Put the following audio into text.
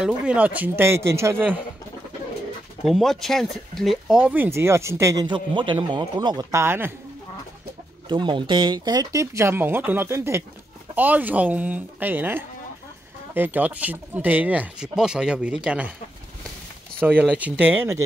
Lub vij no tsis ntes ces ntshe kuv muab chance li ob vij ntxiv, yog tsis ntes ces ntshe kuv muab cov niag maum no tua noj kom tas na. Tus maum ntes koj tib zag maum tụi nó twb ntes ob zaug qe na. Es cov tsis ntes tsis paub xyov yog vim li cas na. So yog lawv tsis ntes no ces.